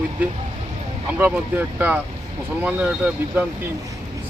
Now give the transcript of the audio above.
মধ্যে আমরা মধ্যে একটা মুসলমানের একটা বিভ্রান্তি।